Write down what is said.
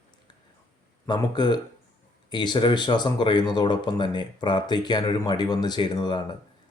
നമുക്ക് ഈശ്വരവിശ്വാസം കുറയുന്നതോടൊപ്പം തന്നെ പ്രാർത്ഥിക്കാനൊരു മടി വന്നു ചേരുന്നതാണ്.